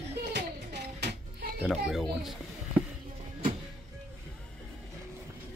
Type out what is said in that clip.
They're not real ones.